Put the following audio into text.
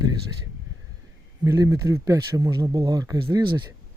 Різати. Міліметрів 5 ще можна болгаркою зрізати.